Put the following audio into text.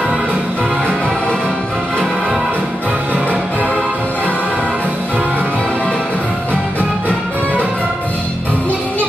Нет, нет.